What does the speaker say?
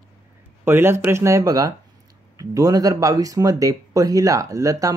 पहिलाच प्रश्न आहे बघा, 2022मध्ये पहिला लता.